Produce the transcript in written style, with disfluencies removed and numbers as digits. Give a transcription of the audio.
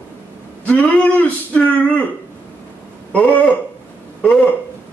ズルしてる。ああ。